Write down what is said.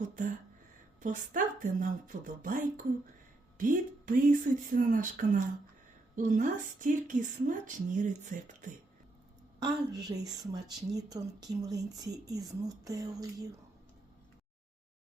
Поставте нам вподобайку, підписуйтесь на наш канал. У нас тільки смачні рецепти. Ах же й смачні тонкі млинці із нутеллою.